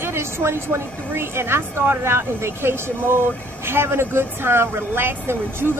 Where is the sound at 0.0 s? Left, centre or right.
Right.